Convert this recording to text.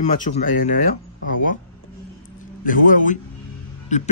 كما تشوف معايا هنايا، ها هو الهواوي.